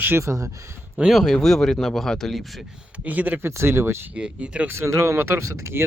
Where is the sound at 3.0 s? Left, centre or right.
Centre.